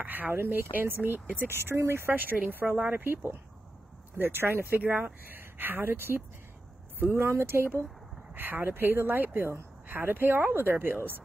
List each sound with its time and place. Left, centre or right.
0.0 s speech: right
0.4 s speech: right
0.7 s speech: right
1.4 s speech: right
4.2 s speech: right
7.2 s speech: right
8.4 s speech: right